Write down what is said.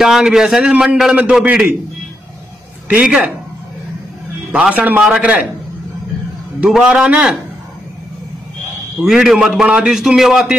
टांग भी ऐसा जैसे मंडल में दो बीड़ी, ठीक है, भाषण मारक रहे। दोबारा ना वीडियो मत बना दीजिए तुम मेवाती।